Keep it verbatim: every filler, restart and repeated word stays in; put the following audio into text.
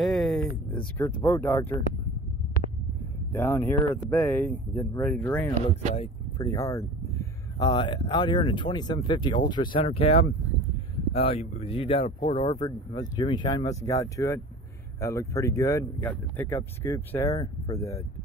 Hey, this is Kurt the Boat Doctor. Down here at the bay, getting ready to rain, it looks like, pretty hard. Uh, out here in the twenty-seven fifty Ultra Center Cab. Uh, it was used out of Port Orford. Jimmy Shine must have got to it. That looked pretty good. Got the pickup scoops there for the